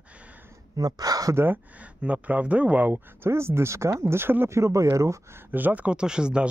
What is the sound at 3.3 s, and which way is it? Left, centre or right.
Speech, right.